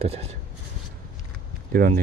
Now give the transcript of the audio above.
이런.